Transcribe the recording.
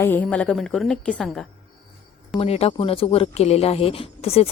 आहे हे मला कमेंट करून नक्की सांगा. मणी टाकूनच वर्क केलेलं आहे. तसेच.